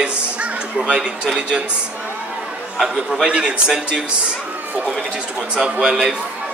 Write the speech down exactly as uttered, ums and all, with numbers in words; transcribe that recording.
To provide intelligence, and we are providing incentives for communities to conserve wildlife.